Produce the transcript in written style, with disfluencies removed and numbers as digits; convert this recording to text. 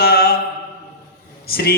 Shri.